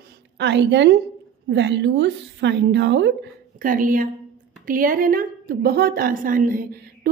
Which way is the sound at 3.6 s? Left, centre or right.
Right.